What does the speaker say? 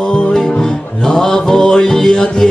La voglia di